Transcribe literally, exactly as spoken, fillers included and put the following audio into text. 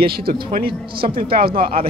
She took twenty something thousand dollars out of.